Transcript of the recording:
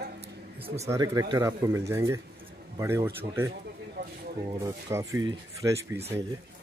इसमें सारे करेक्टर आपको मिल जाएंगे, बड़े और छोटे, और काफ़ी फ्रेश पीस हैं ये।